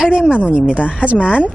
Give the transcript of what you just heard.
800만 원입니다. 하지만